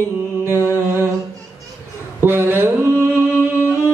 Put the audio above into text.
منا. ولما.